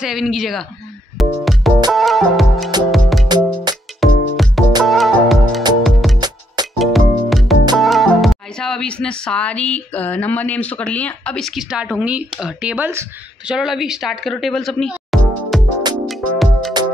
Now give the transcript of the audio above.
7 की जगह। भाई साहब अभी इसने सारी नंबर नेम्स तो कर लिए हैं, अब इसकी स्टार्ट होंगी टेबल्स। तो चलो अभी स्टार्ट करो टेबल्स अपनी।